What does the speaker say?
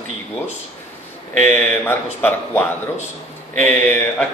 Antiguos, marcos para cuadros.